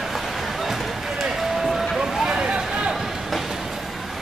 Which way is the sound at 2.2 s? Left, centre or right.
Right.